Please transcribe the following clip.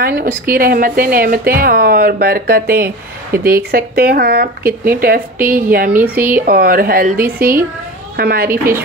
उसकी रहमतें, नेमतें और बरकतें। ये देख सकते हैं आप कितनी टेस्टी, यमी सी और हेल्दी सी हमारी फ़िश।